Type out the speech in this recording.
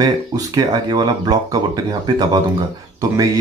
मैं उसके आगे वाला ब्लॉक का बटन यहाँ पे दबा दूंगा। तो मैं ये